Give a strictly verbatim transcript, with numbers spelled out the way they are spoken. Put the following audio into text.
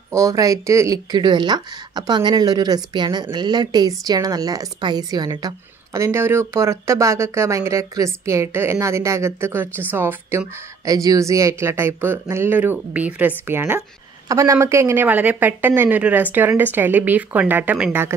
ഓവറായിട്ട് ലിക്വിഡും അല്ല. അപ്പോൾ അങ്ങനെയുള്ളൊരു റെസിപ്പിയാണ്. നല്ല ടേസ്റ്റിയാണ്, നല്ല സ്പൈസിയുമാണ് കേട്ടോ. അതിന്റെ ഒരു പുറത്തെ ഭാഗമൊക്കെ ഭയങ്കര ക്രിസ്പി ആയിട്ട്, എന്നാൽ അതിന്റെ അകത്ത് കുറച്ച് സോഫ്റ്റും ജ്യൂസി ആയിട്ടുള്ള ടൈപ്പ് നല്ലൊരു ബീഫ് റെസിപ്പിയാണ്. അപ്പോൾ നമുക്ക് എങ്ങനെ വളരെ പെട്ടെന്ന് തന്നെ ഒരു റെസ്റ്റോറൻറ്റ് സ്റ്റൈലിൽ ബീഫ് കൊണ്ടാട്ടം ഉണ്ടാക്കുന്നത്.